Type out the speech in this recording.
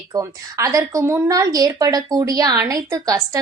அதற்கு முன்னால் ஏற்படக்கூடிய அனைத்து கஷ்ட.